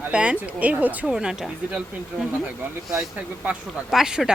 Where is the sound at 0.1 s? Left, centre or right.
Centre.